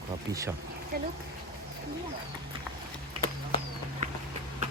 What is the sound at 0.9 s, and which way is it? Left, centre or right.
Speech, right.